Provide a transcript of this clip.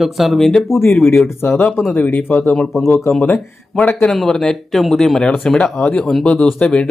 Talks പുതിയൊരു video ഇട്ട് സാധാ. ഇന്നത്തെ വീഡിയോ ഭാഗത്ത് നമ്മൾ പങ്കുവെക്കാൻ പോകുന്നത് വടക്കൻ എന്ന് പറയുന്ന ഏറ്റവും പുതിയ മലയാള സിനിമയുടെ ആദ്യ 9 ദിവസത്തെ വേൾഡ്.